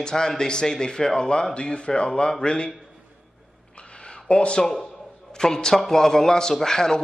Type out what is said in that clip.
Time they say they fear Allah. Do you fear Allah? Really? Also, from taqwa of Allah subhanahu